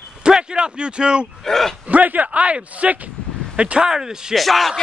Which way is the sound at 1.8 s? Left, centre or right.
Right.